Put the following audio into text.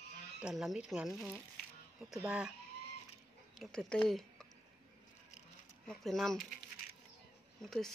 Toàn là mít ngắn không? Góc thứ ba, góc thứ tư, góc thứ năm, góc thứ.